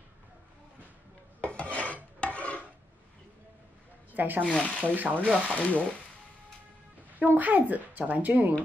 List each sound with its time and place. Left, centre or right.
1.5 s dishes: left
4.1 s speech: right
4.5 s frying: left
4.9 s speech: right
5.5 s frying: left
7.2 s speech: right